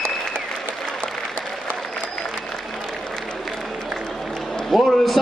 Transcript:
Vórðu.